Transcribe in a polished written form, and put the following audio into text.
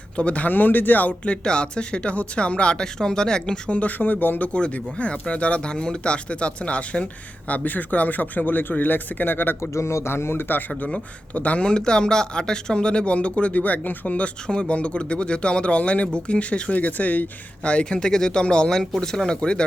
তবে ধানমন্ডির যে আউটলেটটা আছে সেটা হচ্ছে আমরা 28 রমজানে একদম সন্ধ্যার সময় বন্ধ করে দিব। হ্যাঁ, আপনারা যারা ধানমন্ডিতে আসতে চাচ্ছেন আসেন। বিশেষ করে আমি সবসময় বলি একটু রিল্যাক্সে কেনাকাটার জন্য ধানমন্ডিতে আসার জন্য। তো ধানমন্ডিতে আমরা 28 রমজানে বন্ধ করে দিব, একদম সন্ধ্যার সময় বন্ধ করে দিব। যেহেতু আমাদের অনলাইনে বুকিং শেষ হয়ে গেছে, এখান থেকে যেহেতু আমরা অনলাইন পরিচালনা করি,